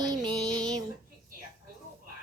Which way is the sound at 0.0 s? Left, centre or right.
Centre.